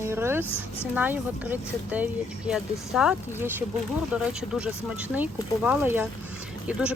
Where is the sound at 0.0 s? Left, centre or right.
Centre.